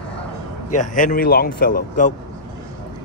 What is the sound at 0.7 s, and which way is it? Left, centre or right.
Speech, centre.